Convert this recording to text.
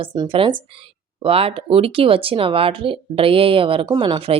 వస్తుంది ఫ్రెండ్స్. ఉడికి వచ్చిన వాటర్ డ్రై అయ్యే వరకు మనం ఫ్రై.